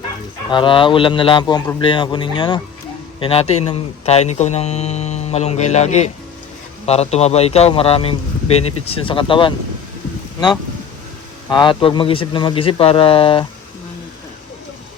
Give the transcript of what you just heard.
Para ulam na lang po ang problema po ninyo, no? Kaya natin, kain ikaw ng malunggay lagi. Para tumaba ikaw, maraming benefits yun sa katawan. No? At huwag mag-isip na mag-isip para.